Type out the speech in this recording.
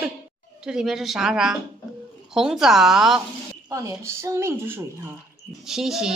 这里面是啥啥？红枣，放点生命之水哈，清洗。